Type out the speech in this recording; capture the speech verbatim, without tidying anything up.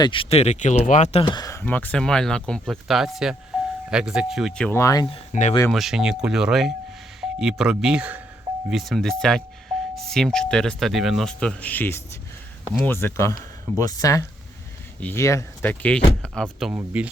чотири кіловати, максимальна комплектація, Executive Line, невимушені кольори і пробіг вісімдесят сім чотириста дев'яносто шість. Музика Bose. Є такий автомобіль.